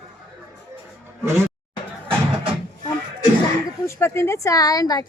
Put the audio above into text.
ശംഖുപുഷ്പത്തിന്റെ ചായ ഉണ്ടാക്കി.